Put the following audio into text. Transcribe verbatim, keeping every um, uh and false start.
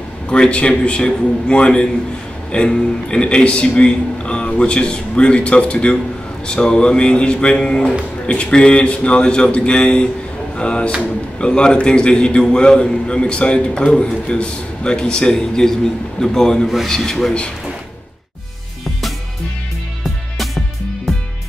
Great championship, who won in, in, in A C B, uh, which is really tough to do. So, I mean, he's been experienced, knowledge of the game, uh, so a lot of things that he do well, and I'm excited to play with him because, like he said, he gives me the ball in the right situation.